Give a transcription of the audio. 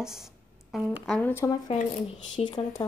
I'm gonna tell my friend, and she's gonna tell.